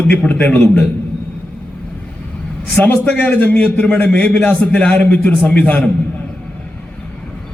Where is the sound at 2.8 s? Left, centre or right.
Left.